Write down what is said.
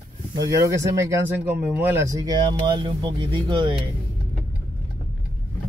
No quiero que se me cansen con mi muela, así que vamos a darle un poquitico de.